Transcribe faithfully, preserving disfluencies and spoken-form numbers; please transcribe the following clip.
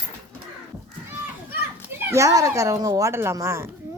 வியாபாரக்காரவங்க ஓடலாமா?